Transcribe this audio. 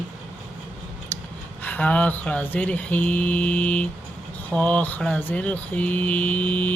হা খাড়া জের হি, খ খাড়া জের খি।